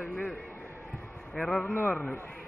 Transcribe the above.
അതിൽ എറർന്ന് പറഞ്ഞു.